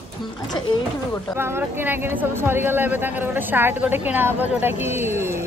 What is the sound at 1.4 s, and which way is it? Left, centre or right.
Speech, centre.